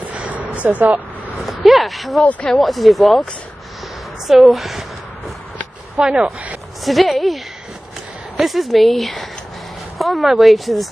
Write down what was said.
So I thought, yeah, I've always kind of wanted to do vlogs, so why not? Today, this is me on my way to the